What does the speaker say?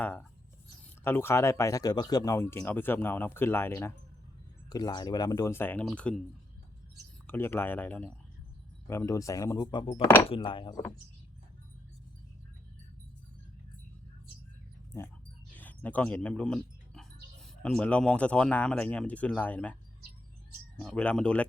ถ้าลูกค้าได้ไปถ้าเกิดว่าเคลือบเงาเก่งๆเอาไปเคลือบเงานะขึ้นลายเลยนะ ขึ้นลายเลยเวลามันโดนแสงเนี่ยมันขึ้น เขาเรียกลายอะไรแล้วเนี่ย เวลามันโดนแสงแล้วมันวุบวับวุบวับมันขึ้นลายครับ เนี่ย ในกล้องเห็นไหมไม่รู้มันเหมือนเรามองสะท้อนน้ำอะไรเงี้ยมันจะขึ้นลายเห็นไหม เวลามันโดนแลก